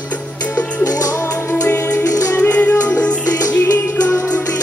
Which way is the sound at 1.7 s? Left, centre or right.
Left.